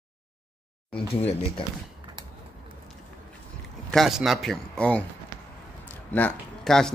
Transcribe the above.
Nti dɛ meka no. Cars no apem ɔn na cars.